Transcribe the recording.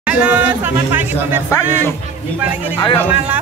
Halo, selamat pagi pemirsa. Pagi. Jumpa lagi dengan Ayo. Mama.